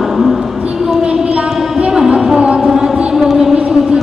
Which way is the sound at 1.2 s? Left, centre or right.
Right.